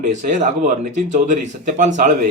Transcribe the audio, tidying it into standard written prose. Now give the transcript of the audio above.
Syed Akbar, Nitin Chaudhari, Satyapal Salve.